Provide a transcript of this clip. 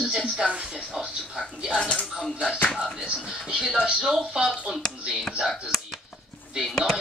Es jetzt gar nicht erst auszupacken. Die anderen kommen gleich zum Abendessen. Ich will euch sofort unten sehen, sagte sie. Den neuen